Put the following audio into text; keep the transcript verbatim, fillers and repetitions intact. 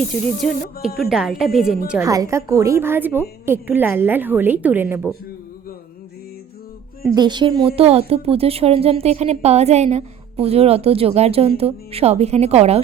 খিচুড়ির জন্য একটু ডালটা ভেজে নি চলো, হালকা করেই ভাজবো, একটু লাল লাল হলেই তুলে নেব। দেশের মতো অত পুজোর সরঞ্জাম তো এখানে পাওয়া যায় না, পুজোর অত জোগাড় যন্ত্র সব এখানে করাও।